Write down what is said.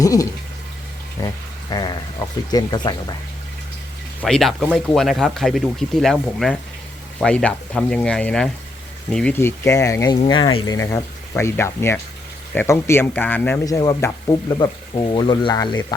นะออกซิเจนก็ใส่ลงไป ไฟดับก็ไม่กลัวนะครับ ใครไปดูคลิปที่แล้วของผมนะ ไฟดับทำยังไงนะ มีวิธีแก้ง่าย ๆเลยนะครับ ไฟดับเนี่ย แต่ต้องเตรียมการนะ ไม่ใช่ว่าดับปุ๊บแล้วแบบโอ้ลนลานเลยต